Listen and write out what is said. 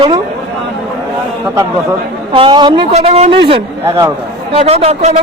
গরু? 7-8 বছর। আপনি কটা গরু নিয়েছেন? 11টা। 11টা। কয়টা?